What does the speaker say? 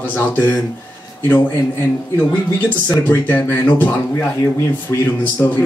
Out there, and you know, and you know, we get to celebrate that, man. No problem. We out here, we in freedom and stuff. You